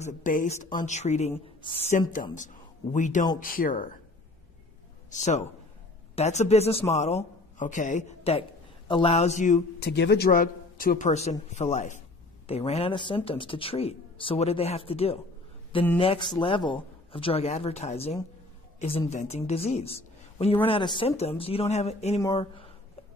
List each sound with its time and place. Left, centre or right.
0.0 s speech: centre
5.1 s speech: centre